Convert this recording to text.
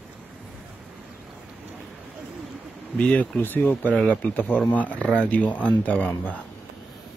Video exclusivo para la plataforma Radio Antabamba.